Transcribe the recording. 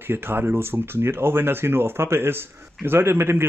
Hier tadellos funktioniert, auch wenn das hier nur auf Pappe ist. Ihr solltet mit dem